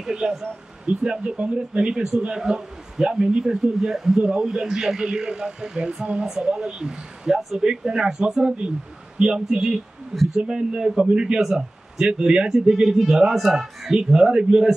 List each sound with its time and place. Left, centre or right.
0.0 s a man's voice: centre
10.1 s speech: centre
10.5 s a man's voice: centre